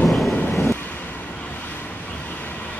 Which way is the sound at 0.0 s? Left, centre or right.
Centre.